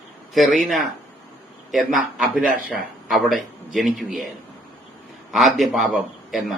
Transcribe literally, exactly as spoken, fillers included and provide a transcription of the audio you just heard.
Serena എന്ന അഭിലാഷ അവിടെ ജനിക്കുകയായിരുന്നു. ആദ്യ പാപം എന്ന.